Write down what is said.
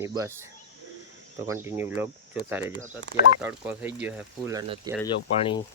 બસ. તો continue blog જોતા રહેજો. અત્યારે તડકો થઈ ગયો છે ફૂલ અને અત્યારે જો પાણી.